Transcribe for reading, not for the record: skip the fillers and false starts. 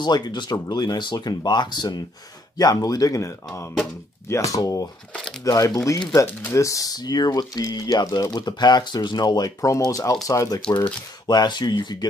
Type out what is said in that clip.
Like just a really nice looking box, and yeah, I'm really digging it. Yeah, so I believe that this year with the packs, there's no like promos outside, like where last year you could get.